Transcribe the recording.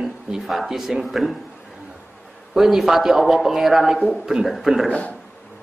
Nyifati sing ben. Kowe nyifati Allah Pangeran iku bener, bener kan?